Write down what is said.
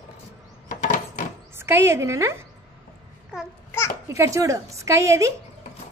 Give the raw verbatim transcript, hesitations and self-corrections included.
Sky ఏది నాన్న? ఇక్కడ చూడు, స్కై ఏది?